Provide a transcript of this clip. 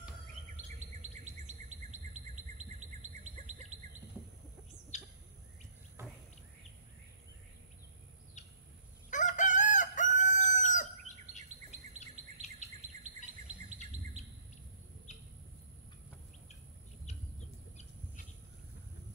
(no speech)